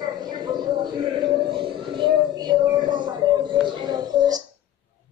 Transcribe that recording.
Beer, Conquer.